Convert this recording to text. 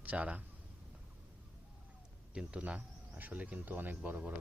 চারা, কিন্তু না, আসলে কিন্তু অনেক বড় বড়।